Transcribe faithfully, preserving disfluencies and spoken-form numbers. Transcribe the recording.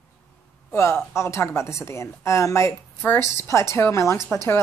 Well, I'll talk about this at the end. Um, my first plateau, my longest plateau.